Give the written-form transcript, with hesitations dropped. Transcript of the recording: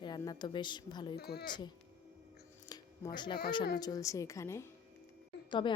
রান্না তো বেশ ভালোই করছে। মশলা কষানো চলছে এখানে। তবে।